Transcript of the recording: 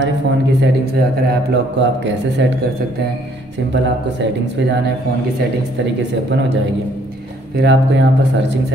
हमारे फ़ोन की सेटिंग्स पे जाकर ऐप लॉक को आप कैसे सेट कर सकते हैं। सिंपल आपको सेटिंग्स पे जाना है, फ़ोन की सेटिंग्स तरीके से ओपन हो जाएगी। फिर आपको यहाँ पर सर्चिंग।